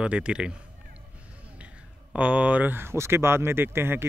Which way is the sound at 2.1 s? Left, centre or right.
Centre.